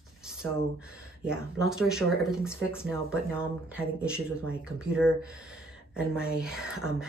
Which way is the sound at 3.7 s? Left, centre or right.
Centre.